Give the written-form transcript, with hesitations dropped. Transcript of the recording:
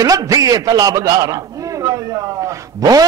لدھی اے طلبگاراں۔ بھوئیں